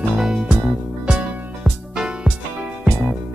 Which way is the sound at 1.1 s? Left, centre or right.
Right.